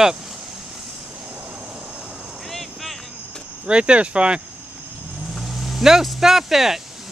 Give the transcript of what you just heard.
Up. Right there's fine. No, stop that!